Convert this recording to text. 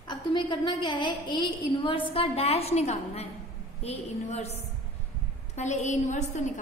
अब तुम्हें करना क्या है, ए इनवर्स का डैश निकालना है। ए इनवर्स, पहले ए इनवर्स तो निकाल।